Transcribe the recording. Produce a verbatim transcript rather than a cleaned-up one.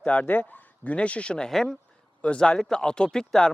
Güneş ışını hem özellikle atopik dermatit